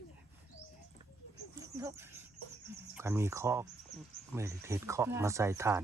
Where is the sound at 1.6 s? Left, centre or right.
Centre.